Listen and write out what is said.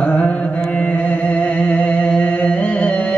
है।